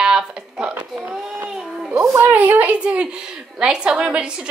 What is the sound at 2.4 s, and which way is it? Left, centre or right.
Speech, right.